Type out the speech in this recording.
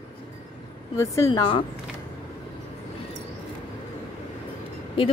Whistle தான். இது.